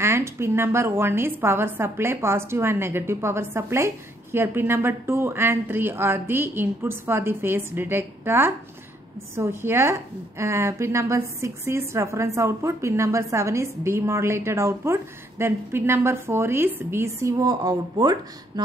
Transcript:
And pin number 1 is power supply, positive and negative power supply. Here pin number 2 and 3 are the inputs for the phase detector. So here pin number 6 is reference output, pin number 7 is demodulated output, then pin number 4 is VCO output.